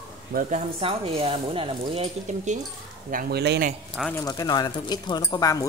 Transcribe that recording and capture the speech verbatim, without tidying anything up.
em ca hai mươi sáu thì mũi này là mũi chín chấm chín, gần mười ly này. Đó, nhưng mà cái nồi là thun ít thôi, nó có ba mũi.